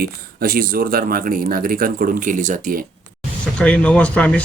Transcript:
अशी जोरदार मागणी नागरिकांकडून केली जाते. सकाळी 9 वाजता आम्ही.